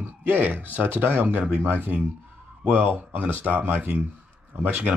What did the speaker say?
Yeah, so today I'm going to be making, well, I'm going to start making, I'm actually going to